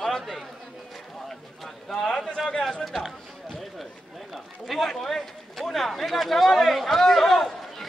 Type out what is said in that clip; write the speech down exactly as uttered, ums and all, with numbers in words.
Adelante. No, adelante se va a quedar suelta. Eso es, venga. Un poco, eh. Una. Venga, chavales. Dos.